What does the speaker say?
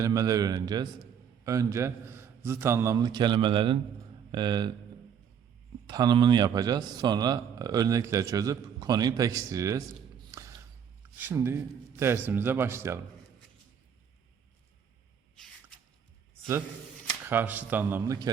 Kelimeler öğreneceğiz. Önce zıt anlamlı kelimelerin tanımını yapacağız. Sonra örnekler çözüp konuyu pekiştireceğiz. Şimdi dersimize başlayalım. Zıt, karşıt anlamlı.